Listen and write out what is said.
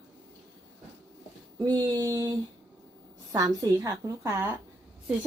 มี3สีค่ะคุณลูกค้าสี